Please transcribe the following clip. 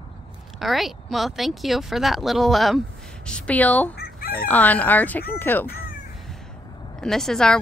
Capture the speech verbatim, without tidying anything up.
All right. Well, thank you for that little um, spiel on our chicken coop. And this is our